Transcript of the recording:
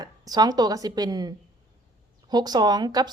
สองตัวก็สิเป็น 62 กับ